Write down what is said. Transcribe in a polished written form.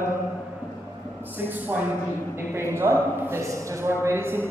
6.3 depends on this. It is what very simple.